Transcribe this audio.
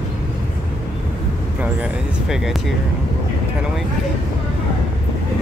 Oh, guys, it's pretty good here on Kennewick.